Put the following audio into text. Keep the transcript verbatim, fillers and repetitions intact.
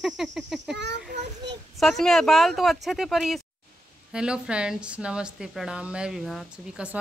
सच में बाल तो अच्छे थे पर ये। हेलो फ्रेंड्स, नमस्ते, प्रणाम। मैं विभा, आप सभी का स्वागत।